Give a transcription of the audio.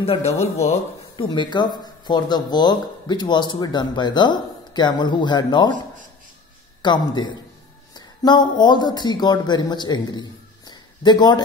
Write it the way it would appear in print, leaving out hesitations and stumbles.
The double work to make up for the work which was to be done by the camel who had not come there. Now all the three got very much angry. They got